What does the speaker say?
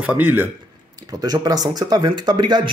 Família. Protege a operação que você tá vendo que tá brigadinho.